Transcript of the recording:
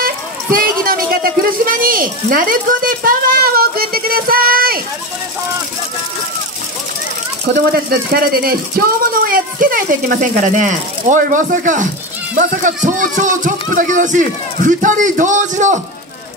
正義の味方来島に鳴子でパワーを送ってください。子供たちの力でね、卑怯者をやっつけないといけませんからね。おい、まさかまさか蝶々チョップだけだし、2人同時の。